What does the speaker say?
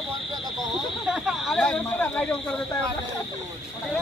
ଆରେ, light of କରିଦେତା।